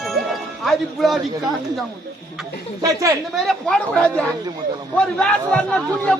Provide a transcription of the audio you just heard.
அடி புளாடி காஞ்சாங்க. சரி சரி. இந்த மாதிரி போடக்கூடாது. ஒரு வேஷம் வரணும் துணியை.